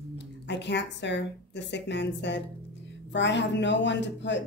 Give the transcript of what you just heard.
I can't, sir, the sick man said, for I have no one to put